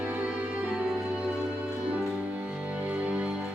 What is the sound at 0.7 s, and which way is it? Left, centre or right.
Music, centre.